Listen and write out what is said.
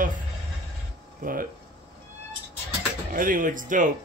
But I think it looks dope.